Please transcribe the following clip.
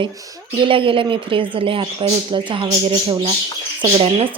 गेल्या गेल्या मी फ्रेश झाले, हातपाय धुतलं, चहा वगैरे ठेवला सगळ्यांनाच.